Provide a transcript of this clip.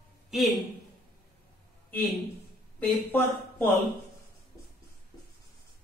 In paper pulp.